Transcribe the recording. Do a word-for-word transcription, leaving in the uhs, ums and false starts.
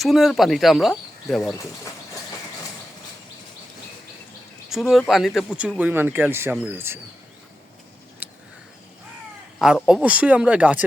চুনের পানিটা আমরা ব্যবহার করব। চুনের পানিতে প্রচুর পরিমাণ ক্যালসিয়াম রয়েছে। আর অবশ্যই আমরা গাছে।